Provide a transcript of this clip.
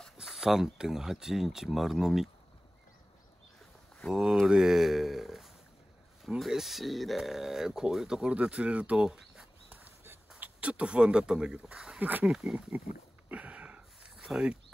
3.8インチ丸飲み。これ嬉しいね。こういうところで釣れるとちょっと不安だったんだけど。最